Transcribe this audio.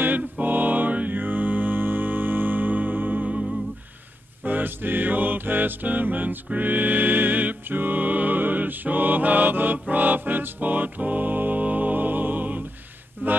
For you. First, the Old Testament scriptures show how the prophets foretold.